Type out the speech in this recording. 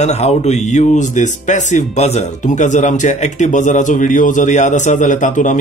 How to use this passive buzzer. तुमकां जर आमच्या एक्टिव्ह बजराचो व्हिडिओ जर याद आसा जाल्यार तातूंत आमी.